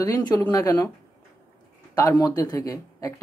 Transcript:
দিন চলুক না কেন, তার মধ্যে থেকে একটা।